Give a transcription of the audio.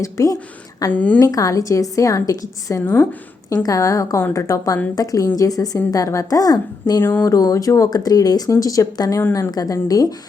చెప్పి అన్నీ ఖాళీ చేసి ఆంటీకి ఇచ్చాను. ఇంకా కౌంటర్ టాప్ అంతా క్లీన్ చేసేసిన తర్వాత నేను రోజు ఒక 3 డేస్ నుంచి చెప్తానే ఉన్నాను కదండి.